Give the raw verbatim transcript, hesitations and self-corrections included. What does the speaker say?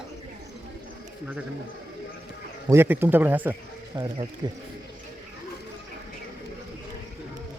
माझ्याकडे. वैयक्तिक तुमच्याकडून आहे असं? अरे ओके.